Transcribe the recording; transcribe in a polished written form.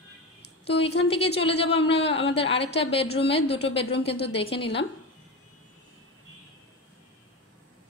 তো এখান থেকে চলে যাব আমরা আমাদের আরেকটা বেডরুমে। দুটো বেডরুম কিন্তু দেখে নিলাম।